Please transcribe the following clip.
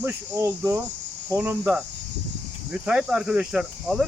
Olduğu konumda müteahhit arkadaşlar alır.